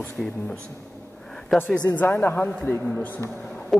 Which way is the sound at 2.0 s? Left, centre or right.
Left.